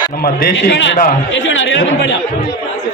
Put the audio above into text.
ನಮ್ಮ ದೇಶಿ ಕ್ರೀಡಾ.